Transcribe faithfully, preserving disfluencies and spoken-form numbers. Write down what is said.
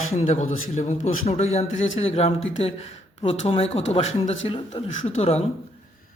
বাসিন্দা কত ছিল? এবং প্রশ্ন ওটাই জানতে চেয়েছে যে গ্রামটিতে প্রথমে কত বাসিন্দা ছিল। তাহলে সুতরাং।